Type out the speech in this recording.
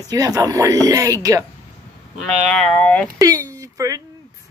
You have one leg. Meow. Hey, friends.